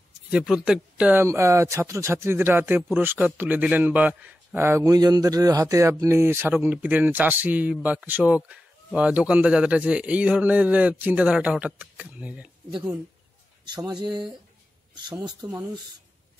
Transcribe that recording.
যে প্রত্যেকটা ছাত্রছাত্রীদের হাতে পুরস্কার তুলে দিলেন বা গুণীজনদের হাতে আপনি স্মারকলিপি দিলেন, চাষি বা কৃষক বা দোকানদার যাদের আছে, এই ধরনের চিন্তাধারাটা হঠাৎ কেন নিলেন? দেখুন, সমাজে সমস্ত মানুষ